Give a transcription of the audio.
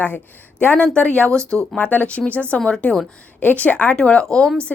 आहे. त्यानंतर या वस्तू माता लक्ष्मीच्या समोर ठेवून 108 वेळा ओम श्री.